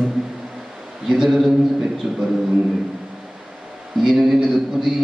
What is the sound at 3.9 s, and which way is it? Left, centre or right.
Speech, centre.